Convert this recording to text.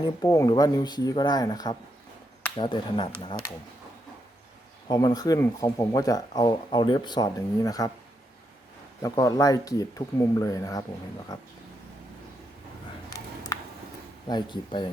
นิ้วโป้งหรือว่านิ้วชี้ก็ได้นะครับ แล้วแต่ถนัดนะครับผม พอมันขึ้นของผมก็จะเอาเล็บสอดอย่างนี้นะครับ แล้วก็ไล่กรีดทุกมุมเลยนะครับ ผมเห็นไหมครับ ไล่กรีดไปอย่าง